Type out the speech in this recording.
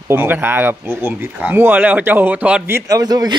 อมคาถาครับ โอ้ อมผิดข้าง มั่วแล้วเจ้าถอดผิด เอาไปสู้ไป